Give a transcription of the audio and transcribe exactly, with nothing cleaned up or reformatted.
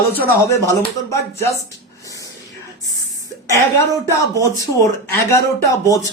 আলোচনা হবে ভালো মতন, বাট জাস্ট এগারোটা বছর, এগারোটা বছর।